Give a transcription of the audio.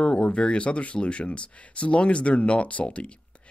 or various other solutions, so long as they're not salty.